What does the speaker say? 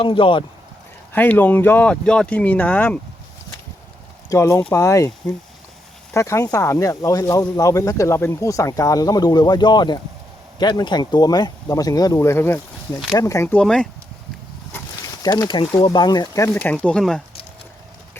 ต้องหยอด ให้ลงยอดที่มีน้ำ หยอดลงไป ถ้าครั้งสามเนี่ยเราเป็นถ้าเกิดเราเป็นผู้สั่งการเราต้องมาดูเลยว่ายอดเนี่ย แก๊สมันแข็งตัวไหมเรามาชะเง้อดูเลยเพื่อนๆเนี่ยแก๊สมันแข็งตัวไหม แก๊สมันแข็งตัวบังเนี่ยแก๊สมันจะแข็งตัวขึ้นมา